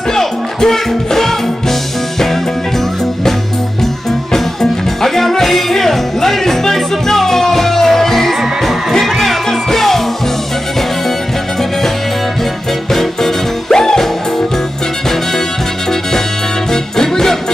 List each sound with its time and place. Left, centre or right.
0.1 s music: centre
4.3 s music: centre
12.9 s music: centre
16.7 s music: centre